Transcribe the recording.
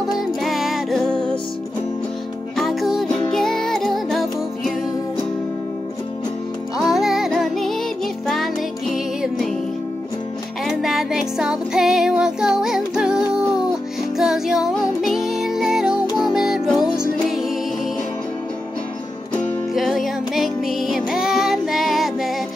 That matters. I couldn't get enough of you. All that I need, you finally give me. And that makes all the pain worth going through. 'Cause you're a mean little woman, Rosalie. Girl, you make me mad, mad, mad.